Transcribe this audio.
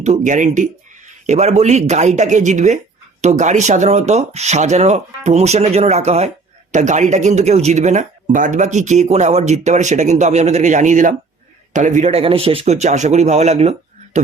Guarantee. এবার বলি গাড়িটাকে জিতবে। তো গাড়ি সাধারণত সাজানো প্রমোশনের জন্য রাখা হয়, তা গাড়িটা কিন্তু কেউ জিতবে না। বাদ বাকি কে কোন অ্যাওয়ার্ড জিততে পারে সেটা কিন্তু আমি আপনাদেরকে জানিয়ে দিলাম। তাহলে ভিডিওটা এখানে শেষ করছি, আশা করি ভালো লাগলো। তো।